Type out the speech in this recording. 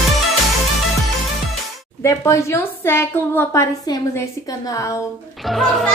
Depois de um século aparecemos nesse canal.